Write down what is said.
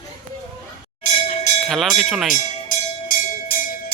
খেলার কিছু নাই।